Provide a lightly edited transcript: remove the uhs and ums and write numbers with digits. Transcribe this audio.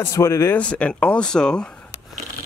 That's what it is. And also,